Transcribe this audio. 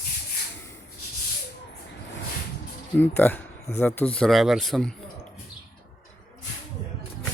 Ну та зато з реверсом.